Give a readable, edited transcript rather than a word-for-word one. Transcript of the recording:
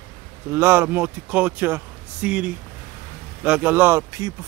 It's a lot of multicultural city, like a lot of people.